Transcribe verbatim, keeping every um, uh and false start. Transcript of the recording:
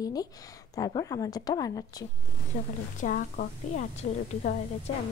নিই, তারপর আমাদেরটা বানাচ্ছি। সকালে চা, কফি আর ছেলে রুটি খাওয়া হয়ে গেছে। আমি।